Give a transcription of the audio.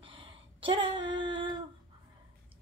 Tcharam!